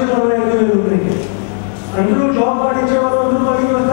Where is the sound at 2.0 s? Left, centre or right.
Centre.